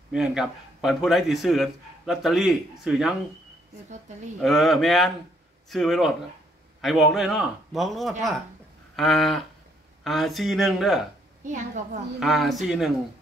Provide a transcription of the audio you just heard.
แม่นครับ คันผู้ใดสิซื้อลอตเตอรี่ ซื้อหยัง ซื้อลอตเตอรี่ เออ แม่น ซื้อไว้โลด ให้บอกเลยเนาะ บอกโลดพ่อ 541 เด้อ อีหยังก็พ่อ 541